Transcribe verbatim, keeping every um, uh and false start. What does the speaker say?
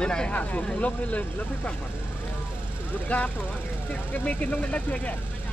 Hạ xuống lấp hết lên, lấp hết bằng mặt. Vứt cát thôi. Cái, cái bên kia nó đất chưa nhỉ?